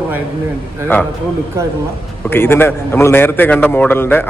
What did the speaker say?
റൈഡിന് വേണ്ടി retro ലുക്കായിട്ടുള്ള. Okay, ഇതിന്റെ നമ്മൾ നേരത്തെ കണ്ട മോഡലിന്റെ.